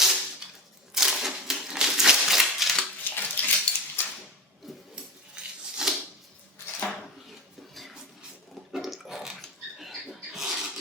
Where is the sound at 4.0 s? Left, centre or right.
Left.